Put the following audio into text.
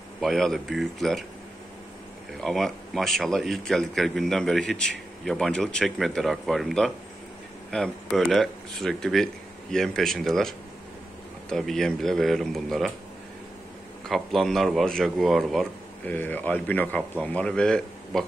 Bayağı da büyükler. Ama maşallah ilk geldikleri günden beri hiç yabancılık çekmediler akvaryumda. Hem böyle sürekli bir yem peşindeler. Hatta bir yem bile verelim bunlara. Kaplanlar var, jaguar var, albino kaplan var ve bak.